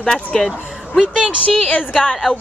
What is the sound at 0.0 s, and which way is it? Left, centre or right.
Speech, centre.